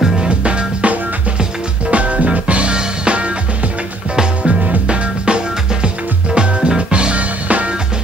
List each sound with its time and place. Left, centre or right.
0.4 s music: right
4.5 s music: right